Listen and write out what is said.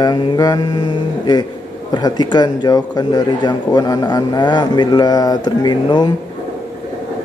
Perhatikan, jauhkan dari jangkauan anak-anak. Bila terminum.